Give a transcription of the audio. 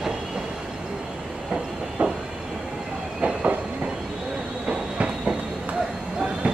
(no speech)